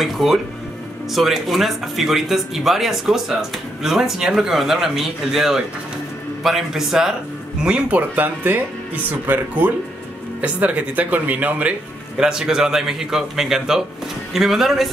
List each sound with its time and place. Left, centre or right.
0.0 s speech: centre
7.6 s a man's voice: centre